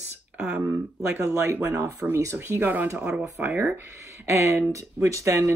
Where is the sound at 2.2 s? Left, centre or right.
Right.